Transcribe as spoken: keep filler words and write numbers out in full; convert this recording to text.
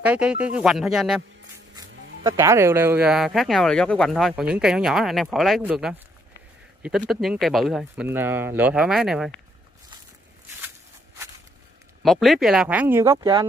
Cái cái cái, cái hoành thôi nha anh em. Tất cả đều đều khác nhau là do cái hoành thôi, còn những cây nhỏ nhỏ này anh em khỏi lấy cũng được nữa. Chỉ tính tính những cây bự thôi, mình uh, lựa thoải mái anh em ơi. Một clip vậy là khoảng nhiêu gốc cho anh?